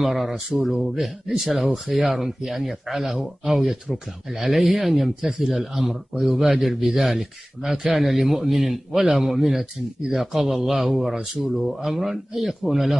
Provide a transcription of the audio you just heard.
أمر رسوله به، ليس له خيار في أن يفعله أو يتركه، بل عليه أن يمتثل الأمر ويبادر بذلك. ما كان لمؤمن ولا مؤمنة إذا قضى الله ورسوله أمرا أن يكون له.